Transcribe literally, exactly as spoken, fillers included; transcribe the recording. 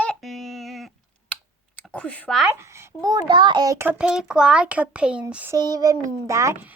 Hmm, kuş var. Burada e, köpek var. Köpeğin şeyi ve minder.